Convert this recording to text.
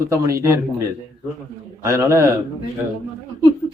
சுத்தம் பண்ணிக்கிட்டே இருக்க முடியாது. அதனால.